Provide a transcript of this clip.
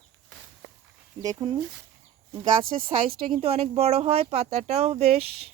দেখুন গাছের সাইজটা কিন্তু অনেক বড় হয়, পাতাটাও বেশ।